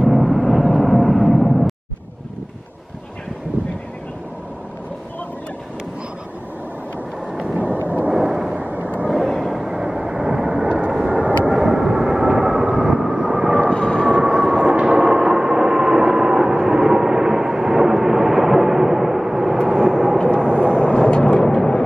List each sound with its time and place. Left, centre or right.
0.1 s vehicle: centre
1.4 s music: centre
7.2 s thunder: centre
7.5 s a sound: right
8.1 s a sound: centre
8.5 s vehicle: right
9.1 s vehicle: centre
9.5 s vehicle: centre
11.1 s vehicle: right
11.4 s vehicle: centre
13.7 s vehicle: left
14.4 s vehicle: centre
14.9 s vehicle: centre
19.8 s vehicle: centre